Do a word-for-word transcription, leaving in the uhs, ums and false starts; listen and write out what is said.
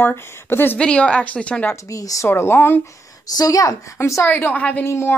But this video actually turned out to be sort of long. So yeah, I'm sorry I don't have any more.